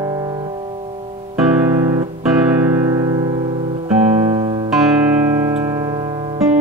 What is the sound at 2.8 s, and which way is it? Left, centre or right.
Music, centre.